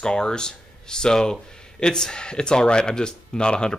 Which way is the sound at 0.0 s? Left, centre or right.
Centre.